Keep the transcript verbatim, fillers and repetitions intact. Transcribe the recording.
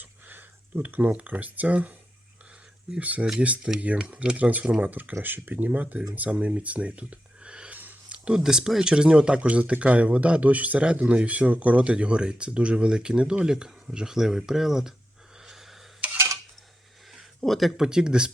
Тут кнопка ось ця. І все, дістаємо. За трансформатор краще піднімати, він самий міцний тут. Тут дисплей, через нього також затикає вода, дощ всередину і все коротить, горить. Це дуже великий недолік, жахливий прилад. От як потік дисплей.